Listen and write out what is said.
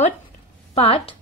Third part.